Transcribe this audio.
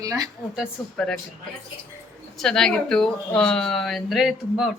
ಊಟ ಸೂಪರ್ ಆಗಿತ್ತು, ಚೆನ್ನಾಗಿತ್ತು. ಅಂದರೆ ತುಂಬ.